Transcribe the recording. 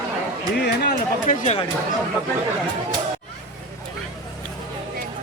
ही आहे ना पप्प्याची गाडी.